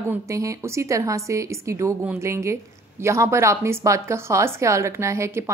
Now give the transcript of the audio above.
गूंदते हैं उसी तरह से इसकी डो गूंद लेंगे। यहाँ पर आपने इस बात का ख़ास ख्याल रखना है कि।